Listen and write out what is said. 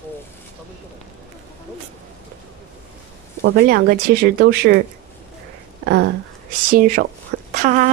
我们两个其实都是新手，他。